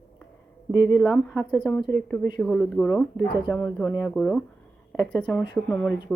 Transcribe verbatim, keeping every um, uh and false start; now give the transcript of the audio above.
দিয়ে দিলাম হাফ চা চামচের একটু বেশি হলুদ গুঁড়ো, দুই চা চামচ ধনিয়া গুঁড়ো, এক চা চামচ শুকনো মরিচ গুঁড়ো।